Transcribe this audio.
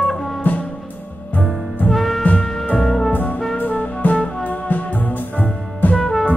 (no speech)